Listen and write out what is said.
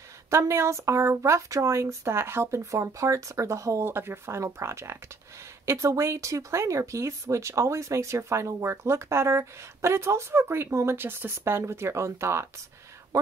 Thumbnails are rough drawings that help inform parts or the whole of your final project. It's a way to plan your piece, which always makes your final work look better, but it's also a great moment just to spend with your own thoughts.